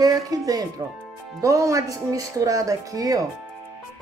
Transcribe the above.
Aqui dentro, ó. Dou uma misturada aqui, ó.